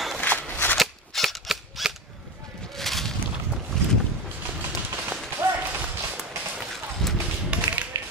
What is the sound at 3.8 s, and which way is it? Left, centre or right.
Boat, centre.